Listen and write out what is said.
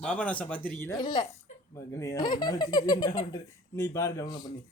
பாபநாசம் பார்த்திருக்கீங்களா? இல்ல. மகனே, என்ன வச்சுக்கிட்டு என்ன பண்றது? நீ பாரு, டவுன்லோட் பண்ணி.